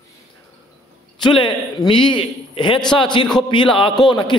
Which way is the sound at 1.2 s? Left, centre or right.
Centre.